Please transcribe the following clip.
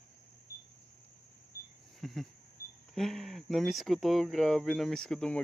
Namiss ko to, grabe, namiss ko to.